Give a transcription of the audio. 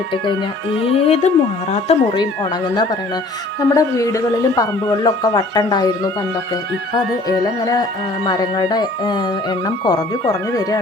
കഴിഞ്ഞാൽ ഏത് മാറാത്ത മുറിയും ഉണങ്ങുന്ന പറയണത്. നമ്മുടെ വീടുകളിലും പറമ്പുകളിലൊക്കെ വട്ടുണ്ടായിരുന്നു പണ്ടൊക്കെ. ഇപ്പം അത് ഇല ഇങ്ങനെ മരങ്ങളുടെ എണ്ണം കുറഞ്ഞ് കുറഞ്ഞ് വരികയാണ്.